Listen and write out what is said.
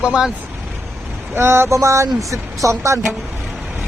ประมาณ 12 ตัน.